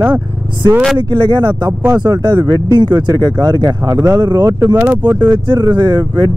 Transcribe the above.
சேலுக்கு இல்லைங்க, நான் தப்பாக சொல்லிட்டு அது வெட்டிங்க்கு வச்சிருக்க காருங்க. அதனால ரோட்டு மேலே போட்டு வச்சு.